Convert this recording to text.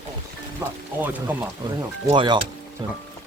잠깐만. 와, 야.